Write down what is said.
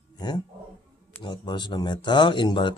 Ya. Out bar sudah metal, in bar.